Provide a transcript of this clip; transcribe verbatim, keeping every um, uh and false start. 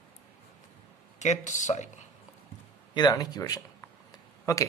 Ket psi. ഇതാണ് equation. Okay.